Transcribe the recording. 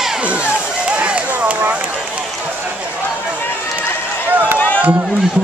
Number 84.